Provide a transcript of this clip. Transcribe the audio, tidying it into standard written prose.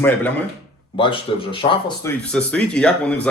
Меблями. Бачите, вже шафа стоїть, все стоїть, і як вони взагалі.